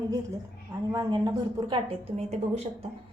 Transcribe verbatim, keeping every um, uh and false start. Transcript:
घेतलेत आणि वांग्यांना भरपूर काटे आहेत, तुम्ही इथे बघू शकता.